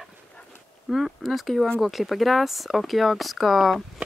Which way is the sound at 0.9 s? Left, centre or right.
Centre.